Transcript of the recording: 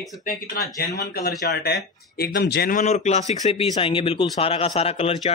देख सकते हैं कितना genuine colour chart है, एकदम जेन्युइन और क्लासिक से पीस आएंगे बिल्कुल सारा का सारा कलर चार्ट।